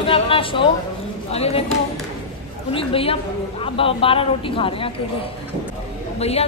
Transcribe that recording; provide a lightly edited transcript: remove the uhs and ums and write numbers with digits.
अपना शो। और ये देखो पुनीत भैया आप 12 रोटी खा रहे हैं अकेले। भैया।